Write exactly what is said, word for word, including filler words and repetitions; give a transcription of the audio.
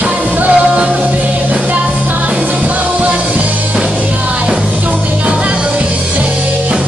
I love you, babe, but that's time to come what may. I don't think I'll ever be safe.